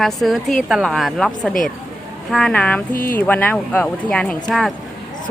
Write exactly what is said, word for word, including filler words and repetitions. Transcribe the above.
ซื้อที่ตลาดรับเสด็จท่าน้ำที่วนอุทยานแห่งชาติ